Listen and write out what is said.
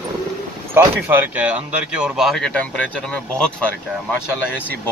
काफ़ी फ़र्क है अंदर के और बाहर के टेम्परेचर में, बहुत फ़र्क है माशाल्लाह। एसी।